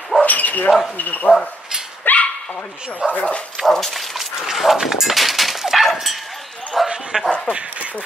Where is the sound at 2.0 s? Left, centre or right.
Left.